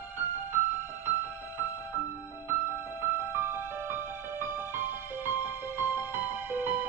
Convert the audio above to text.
(no speech)